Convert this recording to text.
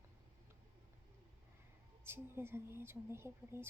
친일회장의 종래 히브리.